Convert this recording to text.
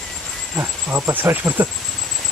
Heh, aha pasaj burada.